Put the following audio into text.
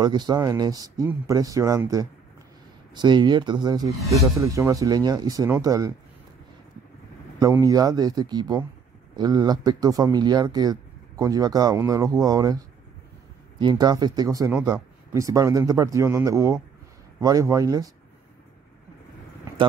Que saben, es impresionante. Se divierte esta selección brasileña y se nota la unidad de este equipo, el aspecto familiar que conlleva cada uno de los jugadores. Y en cada festejo se nota, principalmente en este partido en donde hubo varios bailes.